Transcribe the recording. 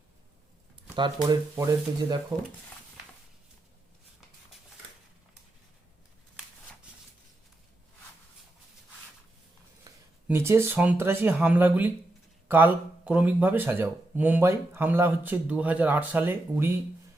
তারপরের পরের পেজে দেখো, নিচের সন্ত্রাসী হামলাগুলি কালক্রমিকভাবে সাজাও। মুম্বাই হামলা হচ্ছে 2008 সালে, উড়ি